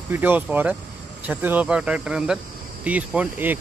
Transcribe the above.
PTO horse power है, 36 horse power tractor के अंदर 30.1।